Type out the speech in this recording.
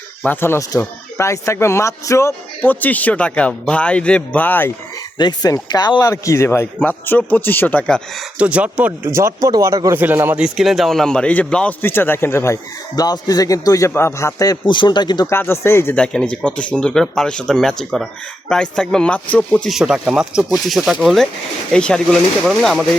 মাথা নষ্ট। প্রাইস থাকবে মাত্র 2500 টাকা। ভাই রে ভাই, দেখছেন কালার কি রে ভাই, মাত্র 2500 টাকা। তো ঝটপট ঝটপট অর্ডার করে ফেলেন আমাদের স্ক্রিনে দেওয়া নাম্বার। এই যে ব্লাউজ পিসটা দেখেন রে ভাই, ব্লাউজ পিসে কিন্তু ওই যে হাতের পুষণটা কিন্তু কাজ আছে। এই যে দেখেন, এই যে কত সুন্দর করে পাড়ের সাথে ম্যাচিং করা। প্রাইস থাকবে মাত্র 2500 টাকা। মাত্র 2500 টাকা হলে এই শাড়িগুলো নিতে পারবেন না আমাদের।